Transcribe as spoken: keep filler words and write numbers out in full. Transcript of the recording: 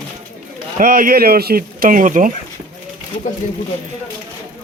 हा, गेल्या वर्षी तंग होतो.